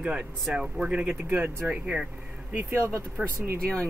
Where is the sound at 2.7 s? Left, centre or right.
Right.